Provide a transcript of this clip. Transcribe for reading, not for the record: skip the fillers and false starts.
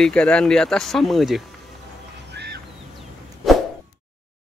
Keadaan di atas sama je.